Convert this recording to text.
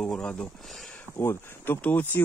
Раду. От. Тобто оці